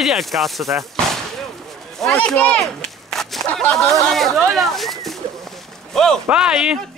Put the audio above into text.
Al cazzo te. Occhio. Madonna. Oh. Vai!